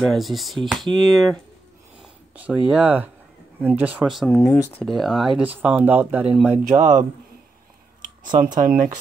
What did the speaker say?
As you see here. So yeah, and just for some news today, I just found out that in my job, sometime next